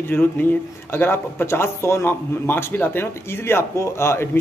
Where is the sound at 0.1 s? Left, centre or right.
Left.